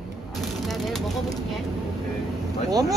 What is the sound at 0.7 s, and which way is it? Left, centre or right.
Speech, centre.